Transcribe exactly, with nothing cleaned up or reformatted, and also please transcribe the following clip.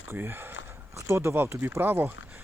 Хто давав тобі право?